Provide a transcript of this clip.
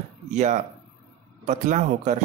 या पतला होकर।